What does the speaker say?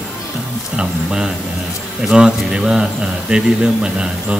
ต่ำมากนะฮะแต่ก็ถือได้ว่าได้เริ่มมานานก็